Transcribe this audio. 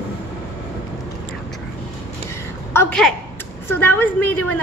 Okay, so that was me doing the